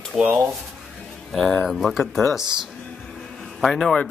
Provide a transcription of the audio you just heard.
12, and look at this. I know I